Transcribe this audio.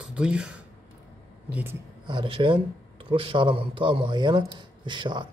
تضيف ليكي علشان ترش على منطقة معينة في الشعر.